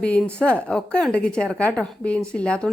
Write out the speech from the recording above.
Beans ഒക്കെ ഉണ്ടെങ്കിൽ ചേർക്കാം കേട്ടോ. ബീൻസ് ഇല്ലാത്തതുകൊണ്ട്.